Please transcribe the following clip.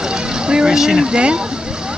Where are you, Dan?